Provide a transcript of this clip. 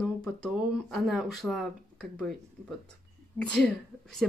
Но потом она ушла как бы вот где все.